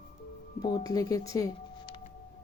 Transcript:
বদলে গেছে।